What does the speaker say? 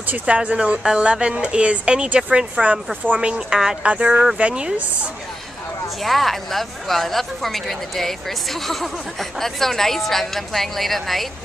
2011 is any different from performing at other venues? Yeah, I love performing during the day, first of all. That's so nice rather than playing late at night.